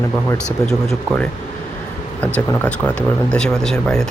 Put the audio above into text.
বা হোয়াটসঅ্যাপে যোগাযোগ করে আর যে কোনো কাজ করাতে পারবেন দেশে বা দেশের বাইরে।